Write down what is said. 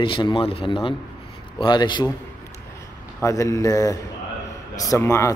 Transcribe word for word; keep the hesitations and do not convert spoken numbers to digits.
ماله فنان. وهذا شو؟ هذا السماعات.